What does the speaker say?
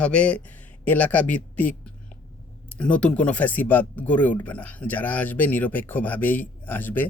হবে, এলাকা ভিত্তিক নতুন কোনো ফ্যাসিবাদ গড়ে উঠবে না। যারা আসবে নিরপেক্ষভাবেই আসবে।